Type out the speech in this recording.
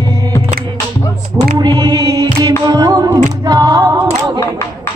우리 집은 무정하게.